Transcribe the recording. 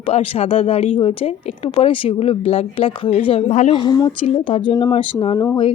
আর সাদা দাড়ি হয়েছে, একটু পরে সেগুলো ব্ল্যাক ব্ল্যাক হয়ে যাবে। ভালো ঘুমোচ্ছিল, তার জন্য আমার স্নানও হয়ে।